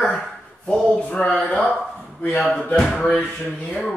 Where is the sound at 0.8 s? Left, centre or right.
Left.